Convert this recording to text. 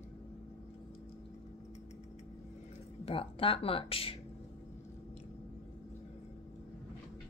About that much.